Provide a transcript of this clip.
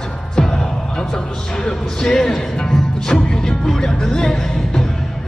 肮脏的视而不见，出于你不良的脸。